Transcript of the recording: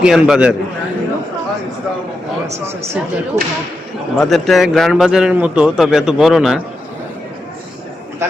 কিয়ান বাজার। বাজারটা গ্র্যান্ড বাজারের মতো, তবে এত বড় না।